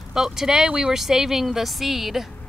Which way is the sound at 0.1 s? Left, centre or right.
Centre.